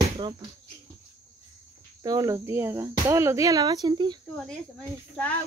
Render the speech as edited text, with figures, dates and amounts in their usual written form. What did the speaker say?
Ropa. Todos los días, ¿verdad? Todos los días la va, Chentía. Todos los días.